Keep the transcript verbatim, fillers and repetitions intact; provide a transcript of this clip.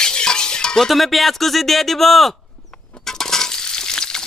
প্রথমে পেঁয়াজ কুচি দিয়ে দিব।